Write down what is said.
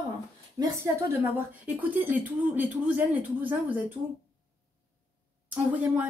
Merci à toi de m'avoir écouté. Les Toulousaines, les Toulousains, vous êtes où? Envoyez-moi un